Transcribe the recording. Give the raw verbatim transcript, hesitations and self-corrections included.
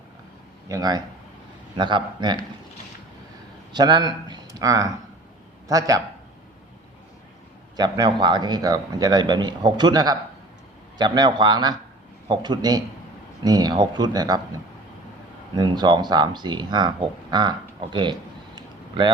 ยังไง นะครับเนี่ย ฉะนั้นอ่า ถ้าจับ จับแนวขวางอย่างนี้ก็มันจะได้แบบนี้หกชุดนะครับ จับแนวขวางนะหกชุดนี้ นี่หกชุดนะครับ หนึ่งสองสามสี่ห้าหกอ่าโอเค แล้ว